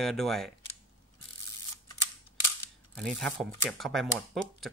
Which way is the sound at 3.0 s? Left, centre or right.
Centre.